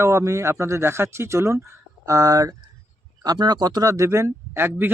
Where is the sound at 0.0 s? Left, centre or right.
Right.